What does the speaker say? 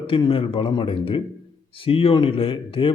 மேல் பலமடைந்து சீயோனிலே.